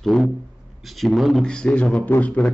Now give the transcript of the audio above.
Estou estimando que seja vapor